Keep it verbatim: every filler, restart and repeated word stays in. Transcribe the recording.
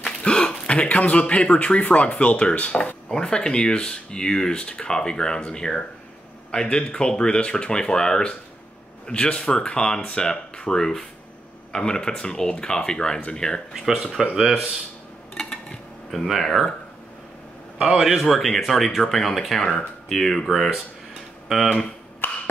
And it comes with paper tree frog filters. I wonder if I can use used coffee grounds in here. I did cold brew this for twenty-four hours. Just for concept proof, I'm gonna put some old coffee grinds in here. We're supposed to put this in there. Oh, it is working. It's already dripping on the counter. Ew, gross. Um,